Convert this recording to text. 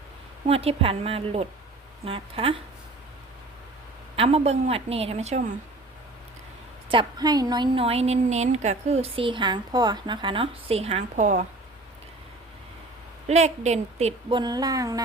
งวดที่ผ่านมาหลุดนะคะ เอามาเบิ่งงวดนี้ท่านผู้ชม จับให้น้อยๆ เน้นๆ ก็คือสี่หางพอนะคะเนาะสี่หางพอ เลขเด่นติดบนล่างนะ